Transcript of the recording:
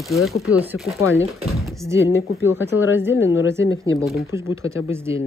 Я купила себе купальник, сдельный купила. Хотела раздельный, но раздельных не было. Думаю, пусть будет хотя бы сдельный.